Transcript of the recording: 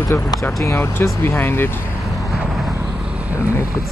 Bit of jutting out just behind it. I don't know if it's